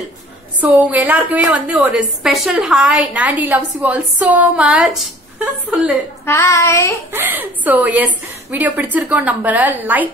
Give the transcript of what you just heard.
So உங்க எல்லாருக்குமே வந்து ஒரு special hi. Nandy loves you all so much. சொல்லு. Hi. So S, video பிடிச்சிருக்கோம் நம்புறேன். லைக்.